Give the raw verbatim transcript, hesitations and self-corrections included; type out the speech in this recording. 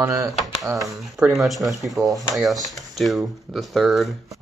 On it. Um, pretty much most people, I guess, do the third.